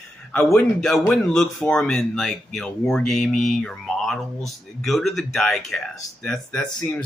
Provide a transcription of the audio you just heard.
I wouldn't look for them in, like, you know, wargaming or models. Go to the diecast. That seems.